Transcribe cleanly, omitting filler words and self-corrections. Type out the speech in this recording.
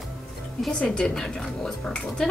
I guess I did know jungle was purple. Did